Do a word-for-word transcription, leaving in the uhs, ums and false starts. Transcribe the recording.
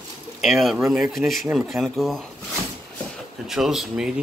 Air room air conditioner, mechanical controls, media.